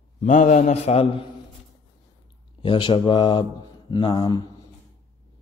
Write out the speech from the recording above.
ماذا نفعل يا شباب؟ نعم.